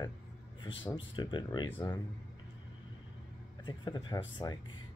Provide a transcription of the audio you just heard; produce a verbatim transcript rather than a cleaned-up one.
For some stupid reason, I think for the past like